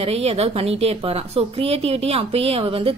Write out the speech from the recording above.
நிறைய ஏதாவது பண்ணிட்டே இருப்பாராம். ஸோ கிரியேட்டிவிட்டியும் அப்பயே அவர் வந்து.